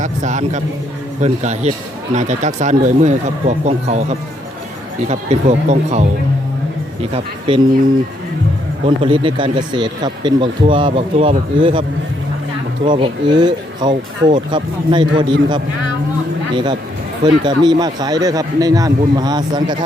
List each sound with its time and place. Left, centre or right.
0.0 s speech: right
9.0 s speech: centre
17.2 s speech: centre